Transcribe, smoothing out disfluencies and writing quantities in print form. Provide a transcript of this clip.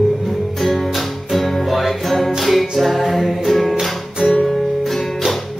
บ่อยครั้งที่ใจ